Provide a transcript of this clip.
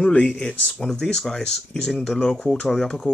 Generally, it's one of these guys using the lower quarter or the upper quarter.